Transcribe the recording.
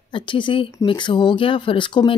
अच्छे से मिक्स हो गया। फिर इसको मैं